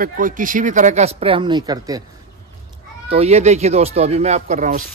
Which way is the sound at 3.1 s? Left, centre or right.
Centre.